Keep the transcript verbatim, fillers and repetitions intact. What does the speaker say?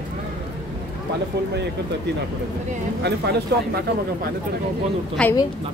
फाल्यां फूल मागीर हें करता तीन आठवड्याचे आनी फाल्यां स्टॉक नाका म्हाका, फाल्यां चड बंद उरतलो. हायवे.